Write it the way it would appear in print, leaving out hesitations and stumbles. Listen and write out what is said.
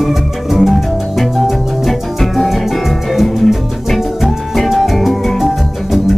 (no speech)